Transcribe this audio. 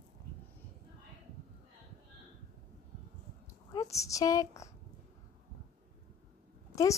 Let's check. This.